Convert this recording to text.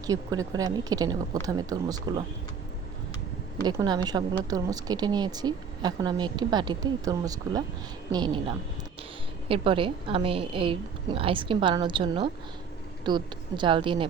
Cube করে করে আমি কেটে নেব প্রথমে তরমুজগুলো। দেখুন, আমি সবগুলো তরমুজ কেটে নিয়েছি। এখন আমি একটি বাটিতে এই তরমুজগুলো নিয়ে নিলাম। এরপরে আমি এই আইসক্রিম বানানোর জন্য দুধ জাল দিয়ে নেব।